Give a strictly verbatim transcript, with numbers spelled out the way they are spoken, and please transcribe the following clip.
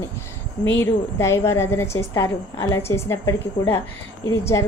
మీరు దైవారాధన చేస్తారు. అలా చేసినప్పటికీ కూడా ఇది జరుగు.